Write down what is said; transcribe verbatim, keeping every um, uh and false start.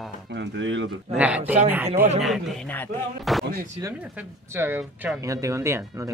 Bueno, te doy el otro. Nate, nate, nate, nate. Si la mina está, o sea, Y no te contían, no te